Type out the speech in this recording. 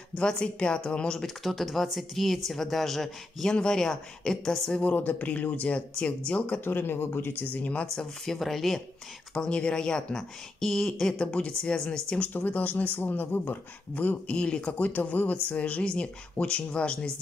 25-го, может быть, кто-то 23-го даже января. Это своего рода прелюдия тех дел, которыми вы будете заниматься в феврале. Вполне вероятно. И это будет связано с тем, что вы должны словно выбор или какой-то вывод в своей жизни очень важный сделать.